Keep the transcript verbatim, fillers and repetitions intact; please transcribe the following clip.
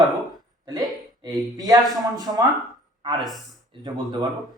পারবো। তাহলে এই পিআর সমান সমান আর এস, এটা বলতে পারবো।